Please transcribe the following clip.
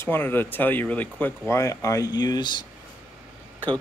Just wanted to tell you really quick why I use